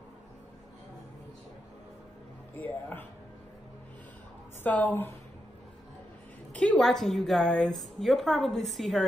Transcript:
Yeah. So keep watching, you guys. You'll probably see her